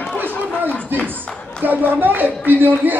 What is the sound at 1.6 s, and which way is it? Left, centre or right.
A woman's voice, right.